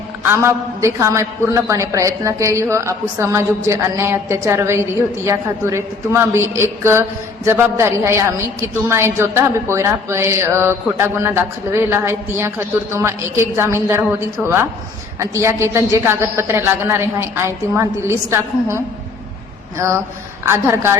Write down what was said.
आमा देखा आमाय पूर्णपणे प्रयत्न केरी हो, आपू समाजुक जे अन्याय अत्याचार वई रियो तिया खातुरे, तो तुमा भी एक जवाबदारी है आमी कि तुमा जोता भी पोयरा पे खोटा गुन्हा दाखल वेला है, तिया खातुर तुमा एक एक जामीनदार होदीत होवा। आणि तिया केतन जे कागदपत्रे लागणारे है, आय तुमा ती लिस्ट टाकू हूँ। आधार कार्ड।